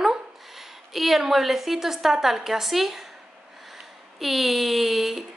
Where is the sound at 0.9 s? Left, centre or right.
Centre.